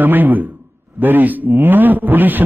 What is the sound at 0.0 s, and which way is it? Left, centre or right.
A man's voice, right.